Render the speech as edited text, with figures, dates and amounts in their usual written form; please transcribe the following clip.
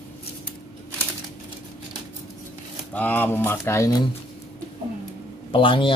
Kita memakai ini pelangi.